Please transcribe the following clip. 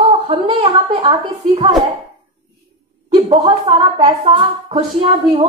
हमने यहाँ पे आके सीखा है कि बहुत सारा पैसा, खुशियां भी हो।